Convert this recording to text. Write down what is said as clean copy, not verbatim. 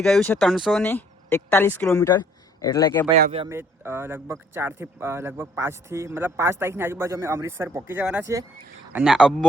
ગયું છે 341 કિલોમીટર. એટલે કે ભાઈ, હવે અમે લગભગ 4થી લગભગ 5થી, મતલબ 5 તારીખની આજુબાજુ અમે અમૃતસર પહોંચી જવાના છીએ. અને અબ્બો.